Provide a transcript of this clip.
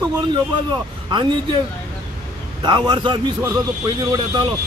करून घेवपाचो. आनी जे 10 वर्सां 20 वर्सांचो पयलीं रोड येतालो.